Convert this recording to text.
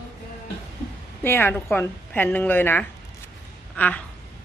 นี่ค่ะทุกคนแผ่นหนึ่งเลยนะ อ่ะ